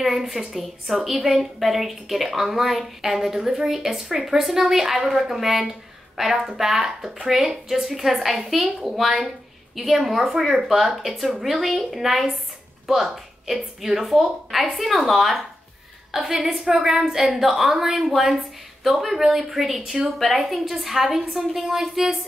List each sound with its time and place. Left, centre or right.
0.0 s a woman's voice: centre
16.3 s a woman's voice: centre
18.1 s a woman's voice: centre